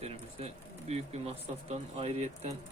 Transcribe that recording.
Büyük bir masraftan ayrıyetten.